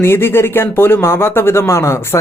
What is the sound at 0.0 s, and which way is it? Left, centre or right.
Speech, left.